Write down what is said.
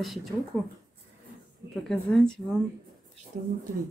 Тащить руку и показать вам, что внутри.